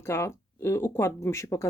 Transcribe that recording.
Układ by mi się pokazał.